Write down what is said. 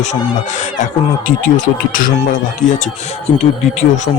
সোমবার। এখনও তৃতীয় চতুর্থ সোমবার বাকি আছে, কিন্তু দ্বিতীয় সোমবার।